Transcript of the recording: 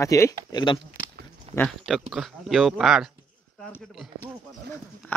माथि है एकदम यहाँ टक्क यो पहाड।